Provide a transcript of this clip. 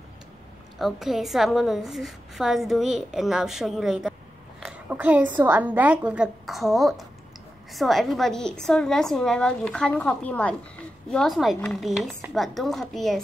Okay, so I'm going to first do it and I'll show you later. Okay, so I'm back with the code. So everybody, so just remember, you can't copy mine. Yours might be this, but don't copy it.